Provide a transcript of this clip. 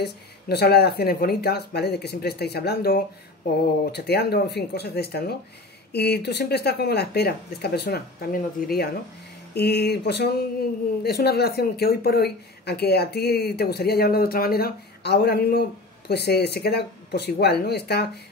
Nos habla de acciones bonitas, ¿vale? De que siempre estáis hablando o chateando, en fin, cosas de estas, ¿no? Y tú siempre estás como a la espera de esta persona, también nos diría, ¿no? Y pues es una relación que hoy por hoy, aunque a ti te gustaría llevarlo de otra manera, ahora mismo pues se queda pues igual, ¿no? Está